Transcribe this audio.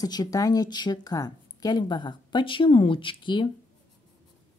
Сочетание ЧК. Gəlin baxaq. Почемучки.